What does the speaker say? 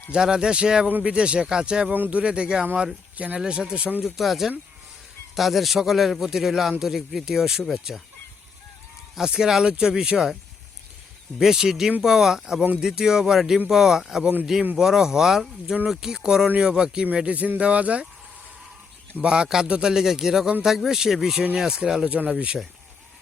যারা দেশে এবং বিদেশে, কাছে এবং দূরে থেকে আমার চ্যানেলের সাথে সংযুক্ত আছেন, তাদের সকলের প্রতি রইল আন্তরিক প্রীতি ও শুভেচ্ছা। আজকের আলোচ্য বিষয় বেশি ডিম পাওয়া এবং দ্বিতীয়বার ডিম পাওয়া এবং ডিম বড় হওয়ার জন্য কি করণীয় বা কি মেডিসিন দেওয়া যায় বা খাদ্য তালিকা কীরকম থাকবে, সে বিষয় নিয়ে আজকের আলোচনা বিষয়।